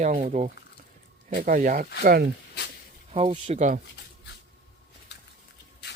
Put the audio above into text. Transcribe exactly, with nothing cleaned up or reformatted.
방향으로 해가 약간 하우스가.